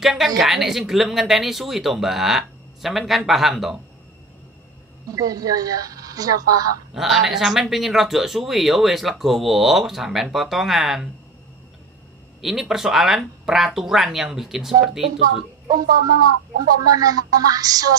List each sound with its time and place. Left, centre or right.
0.0 s speech: centre
5.1 s speech: right
6.9 s speech: centre
12.4 s speech: centre
15.7 s speech: right